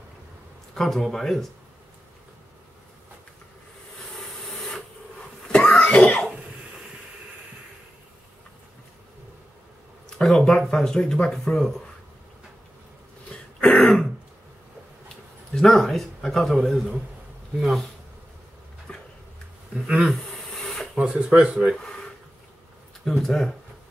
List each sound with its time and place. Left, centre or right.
0.7 s a man's voice: centre
4.6 s wood: centre
5.5 s a sound: centre
10.2 s speech: centre
13.3 s throat clearing: centre
13.7 s throat clearing: centre
15.5 s a man's voice: centre
18.9 s a sound: centre
19.7 s a sound: centre
20.1 s a sound: centre
20.9 s speech: centre
23.0 s a man's voice: centre